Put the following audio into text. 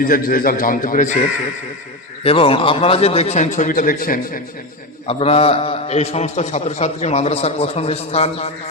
নিজের রেজাল্ট জানতে পেরেছে। এবং আপনারা যে দেখছেন ছবিটা দেখছেন, আপনারা এই সমস্ত ছাত্রছাত্রী মাদ্রাসার প্রথম স্থান।